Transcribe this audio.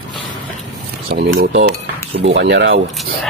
Isang minuto. Subukan niya raw.